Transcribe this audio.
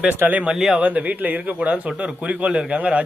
பெஸ்டாலே மல்லியாவை அந்த வீட்டில் இருக்கக்கூடாதுன்னு சொல்லிட்டு ஒரு குறிக்கோள் இருக்காங்க.